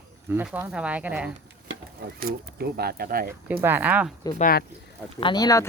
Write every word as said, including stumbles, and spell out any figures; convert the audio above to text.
จะคล้องถวายก็ได้อะ เอาจุจุบาทก็ได้ จุบาทเอ้าจุบาท เอาจุ อันนี้เรา